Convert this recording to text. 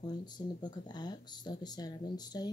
Points in the book of Acts. Like I said, I've been studying.